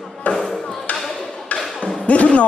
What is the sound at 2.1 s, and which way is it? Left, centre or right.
Speech, left.